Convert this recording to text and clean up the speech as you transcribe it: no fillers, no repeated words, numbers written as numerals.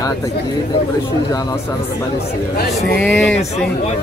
Aqui tem que prestigiar a Nossa Senhora da Aparecida. Sim, sim.